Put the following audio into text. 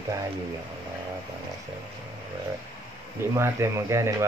Kayu, ya Allah, panas ya. Nikmate mengkenen.